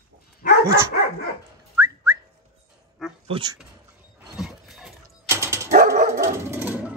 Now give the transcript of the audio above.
Uç. Uç.